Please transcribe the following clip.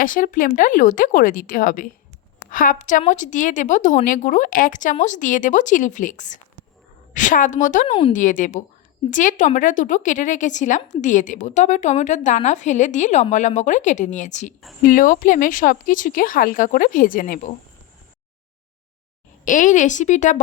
গ্যাসের ফ্লেমটা লোতে করে দিতে হবে। হাফ চামচ দিয়ে দেব ধনে গুঁড়ো, 1 চামচ দিয়ে দেব চিলি ফ্লেক্স, স্বাদ মতো নুন দিয়ে দেব। যে টমেটো দুটো কেটে রেখেছিলাম দিয়ে দেব, তবে টমেটোর দানা ফেলে দিয়ে লম্বা লম্বা করে কেটে নিয়েছি। লো ফ্লেমে সব কিছুকে হালকা করে ভেজে নেব। এই রেসিপিটা।